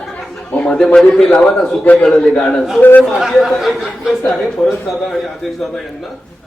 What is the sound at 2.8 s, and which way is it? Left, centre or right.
Speech, left.